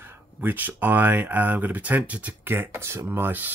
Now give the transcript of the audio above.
which I am going to be tempted to get my.